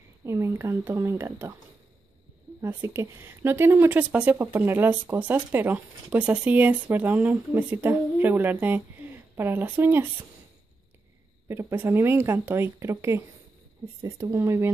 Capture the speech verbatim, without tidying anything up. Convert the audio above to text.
Y me encantó, me encantó. Así que no tiene mucho espacio para poner las cosas, pero pues así es, ¿verdad? Una mesita regular de para las uñas. Pero pues a mí me encantó y creo que este, estuvo muy bien.